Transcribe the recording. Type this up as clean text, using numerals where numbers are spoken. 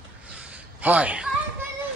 Hi.